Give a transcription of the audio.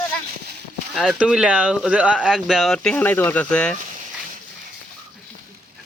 তুমি লাও, ওই যে এক দাও, টেহা নাই তোমার কাছে।